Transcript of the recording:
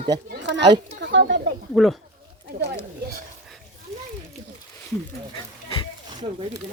গুলো।